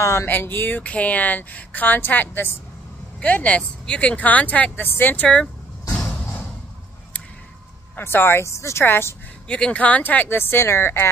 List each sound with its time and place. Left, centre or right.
0.0 s speech: left
0.3 s speech: left
5.2 s speech: centre
7.9 s speech: left
8.8 s speech: left
9.5 s speech: centre; by 11.1 s left